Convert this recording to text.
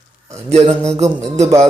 ജനങ്ങൾക്കും ഇത്.